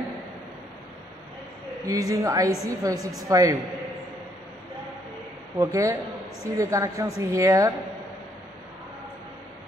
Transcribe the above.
Using IC565. Okay, see the connections here.